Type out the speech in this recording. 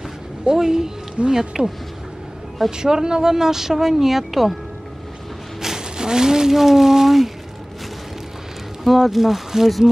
Ой, нету. А черного нашего нету. Ой-ой-ой. Ладно, возьму.